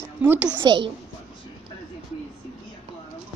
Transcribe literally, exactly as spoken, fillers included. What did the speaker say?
Muito feio.